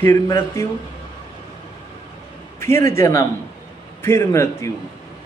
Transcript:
फिर मृत्यु, फिर जन्म, फिर मृत्यु।